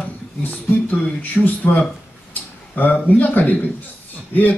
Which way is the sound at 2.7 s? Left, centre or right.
Left.